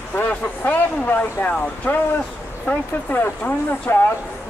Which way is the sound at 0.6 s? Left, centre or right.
Left.